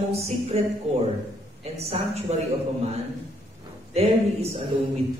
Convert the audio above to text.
Most secret core and sanctuary of a man, there he is alone with.